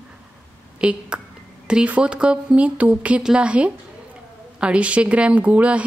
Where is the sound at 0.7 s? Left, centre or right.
Centre.